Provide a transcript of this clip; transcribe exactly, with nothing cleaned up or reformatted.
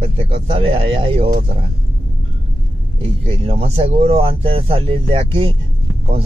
Pentecostales, ahí hay otra. Y que lo más seguro, antes de salir de aquí,